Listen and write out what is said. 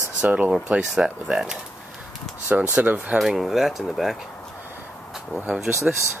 So it'll replace that with that. So instead of having that in the back, we'll have just this.